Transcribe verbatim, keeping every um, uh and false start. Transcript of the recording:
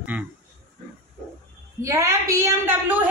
यह B M W.